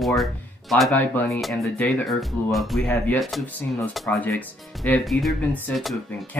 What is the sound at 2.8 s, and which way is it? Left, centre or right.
Speech, left.